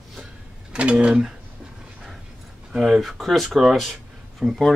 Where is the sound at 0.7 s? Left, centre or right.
Right.